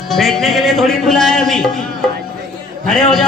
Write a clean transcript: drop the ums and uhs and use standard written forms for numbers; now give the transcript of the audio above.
बैठने के लिए थोड़ी बुलाया, अभी खड़े हो जाओ।